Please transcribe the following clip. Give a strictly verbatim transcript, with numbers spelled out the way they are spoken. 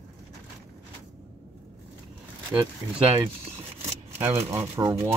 But he said he's having it for a while.